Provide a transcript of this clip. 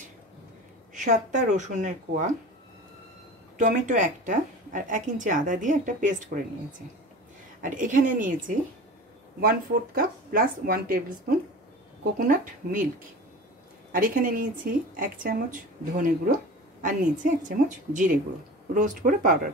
7টা রসুনের কোয়া, টমেটো একটা আর 1 ইঞ্চি আদা দিয়ে একটা পেস্ট করে নিয়েছি। আর এখানে নিয়েছি 1/4 cup plus 1 table spoon coconut milk. আর এখানে নিয়েছি 1 চামচ ধনে গুঁড়ো আর নিয়েছি 1 চামচ জিরে গুঁড়ো, রোস্ট করে পাউডার।